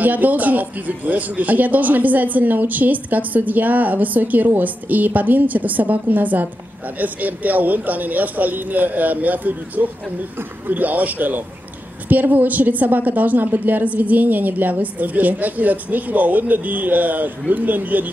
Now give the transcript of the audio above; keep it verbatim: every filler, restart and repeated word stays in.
Я должен, я должен обязательно учесть, как судья, высокий рост и подвинуть эту собаку назад. Dann ist eben der Hund dann in erster Linie äh, mehr für die Zucht und nicht für die Ausstellung. В первую очередь собака должна быть для разведения, а не для Und wir выставки. Sprechen jetzt nicht über Hunde, die äh, Hündinnen hier, die